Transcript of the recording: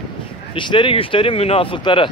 İşleri güçleri münafıklara.